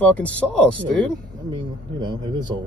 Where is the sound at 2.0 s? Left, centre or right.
Centre.